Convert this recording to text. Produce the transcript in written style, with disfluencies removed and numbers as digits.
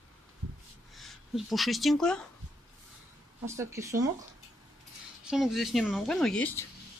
Пушистенькая. Остатки сумок. Сумок здесь немного, но есть.